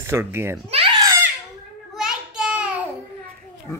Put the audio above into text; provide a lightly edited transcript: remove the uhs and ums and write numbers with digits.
Again.